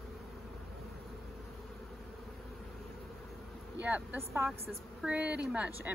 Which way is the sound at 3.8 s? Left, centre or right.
Right.